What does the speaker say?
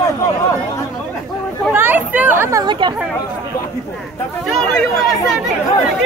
Bye, Sue. I'm gonna look at her. Where you at, nigga?